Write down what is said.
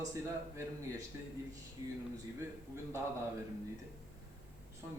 Fazlasıyla verimli geçti. İlk iki günümüz gibi. Bugün daha daha verimliydi. Son